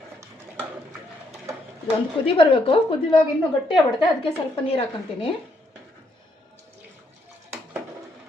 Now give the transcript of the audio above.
ಇದೊಂದು ಕುದಿ ಬರಬೇಕು. ಕುದಿವಾಗ ಇನ್ನೂ ಗಟ್ಟಿ ಆಗ್ಬಿಡುತ್ತೆ, ಅದಕ್ಕೆ ಸ್ವಲ್ಪ ನೀರು ಹಾಕ್ಕೊಂತೀನಿ.